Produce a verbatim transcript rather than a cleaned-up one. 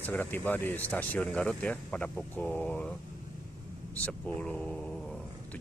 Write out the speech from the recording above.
Segera tiba di stasiun Garut ya pada pukul sepuluh.